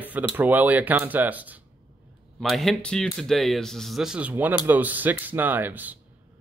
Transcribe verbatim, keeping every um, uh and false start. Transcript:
For the Proelia contest. My hint to you today is, is this is one of those six knives.